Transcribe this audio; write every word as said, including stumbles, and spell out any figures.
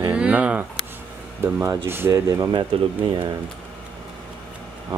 Ayan na. The magic dede. Mamaya tulog na yan.